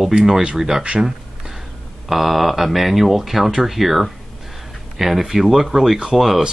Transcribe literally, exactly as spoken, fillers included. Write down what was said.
Dolby noise reduction, uh, a manual counter here, and if you look really close,